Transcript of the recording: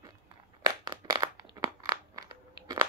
(no speech)